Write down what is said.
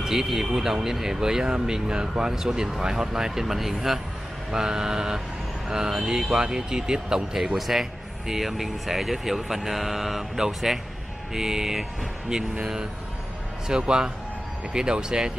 Chỉ thì vui lòng liên hệ với mình qua cái số điện thoại hotline trên màn hình ha. Và đi qua cái chi tiết tổng thể của xe thì mình sẽ giới thiệu cái phần đầu xe. Thì nhìn sơ qua cái phía đầu xe.